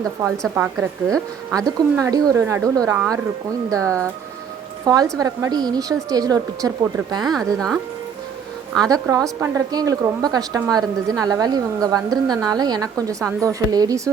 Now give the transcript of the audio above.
இந்த ஃபால்ஸை பார்க்குறக்கு. அதுக்கு முன்னாடி ஒரு நடுவில் ஒரு ஆறு இருக்கும். இந்த ஃபால்ஸ் வரக்கு முன்னாடி இனிஷியல் ஸ்டேஜில் ஒரு பிக்சர் போட்டிருப்பேன், அதுதான். அதை க்ராஸ் பண்ணுறக்கே எங்களுக்கு ரொம்ப கஷ்டமாக இருந்தது. நல்ல வேளை இவங்க வந்திருந்தனால எனக்கு கொஞ்சம் சந்தோஷம். லேடிஸும்.